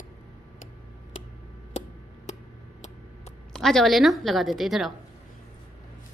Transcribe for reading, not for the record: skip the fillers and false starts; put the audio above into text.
आ जाओ लेना, लगा देते, इधर आओ।